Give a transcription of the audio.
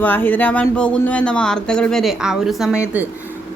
വിവാഹിതരാവാൻ പോകുന്നു എന്ന വാർത്തകൾ വരെ ആ ഒരു സമയത്ത്.